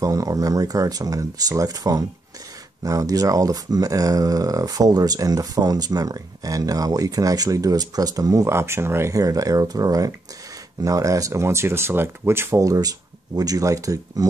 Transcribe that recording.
Phone or memory card, so I'm going to select phone. Now these are all the folders in the phone's memory, and what you can actually do is press the move option right here, the arrow to the right, and now it wants you to select which folders would you like to move.